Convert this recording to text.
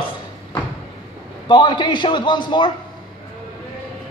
Bahan, can you show it once more?